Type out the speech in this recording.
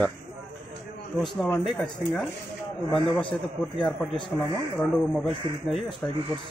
చూస్తున్నామండి. ఖచ్చితంగా బందోబస్తు అయితే పూర్తిగా ఏర్పాటు చేసుకున్నాము. 2 మొబైల్స్ తిరుగుతున్నాయి, స్ట్రైకింగ్ ఫోర్స్.